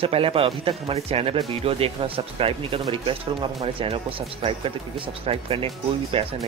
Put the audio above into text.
सबसे पहले आप अभी तक हमारे चैनल पर वीडियो देख रहे हो, सब्सक्राइब नहीं किया तो मैं रिक्वेस्ट करूंगा आप हमारे चैनल को सब्सक्राइब कर दें, क्योंकि सब्सक्राइब करने कोई भी पैसा नहीं।